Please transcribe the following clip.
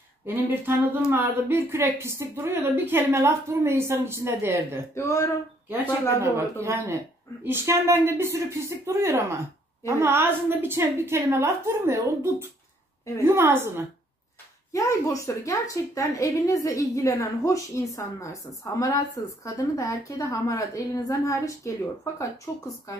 Benim bir tanıdığım vardı. Bir kürek pislik duruyor da bir kelime laf durmuyor insanın içinde derdi. Doğru. Vallahi doğru, Gerçekten bak doğru. yani. İşkembende bir sürü pislik duruyor ama. Evet. Ama ağzında bir kelime laf durmuyor. Onu tut. Evet. Yum ağzını. Yay burçları gerçekten evinizle ilgilenen hoş insanlarsınız. Hamaratsınız. Kadını da erkeği de hamarat. Elinizden her iş geliyor. Fakat çok kıskanç.